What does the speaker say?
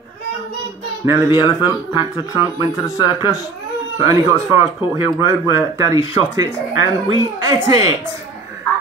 Nellie the elephant packed her trunk, went to the circus, but only got as far as Port Hill Road where Daddy shot it and we ate it.